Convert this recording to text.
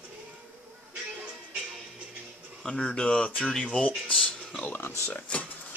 130 volts. Hold on a sec.